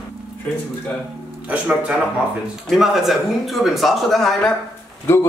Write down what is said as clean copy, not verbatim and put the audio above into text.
Schönes Haus, gell? Es schmeckt sehr nach Muffins. Wir machen jetzt eine Roomtour beim Sascha daheim. Hier.